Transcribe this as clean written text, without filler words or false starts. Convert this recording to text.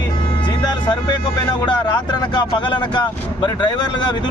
జీతాలు సరిపోకపోయినా కూడా రాత్రనక పగలనక మరి డ్రైవర్లుగా విధులు.